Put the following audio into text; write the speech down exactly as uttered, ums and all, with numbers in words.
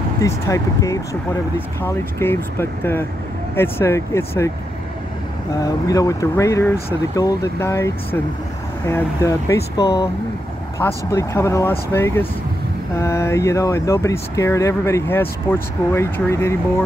These type of games or whatever, these college games, but uh, it's a, it's a, uh, you know, with the Raiders and the Golden Knights and, and uh, baseball possibly coming to Las Vegas, uh, you know, and nobody's scared. Everybody has sports wagering anymore.